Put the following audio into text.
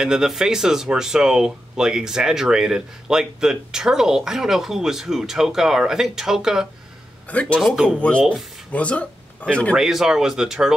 And then the faces were so, like, exaggerated. Like, the turtle, I don't know who was who, Tokka, or I think Tokka was the wolf. Was it? And Rahzar was the turtle.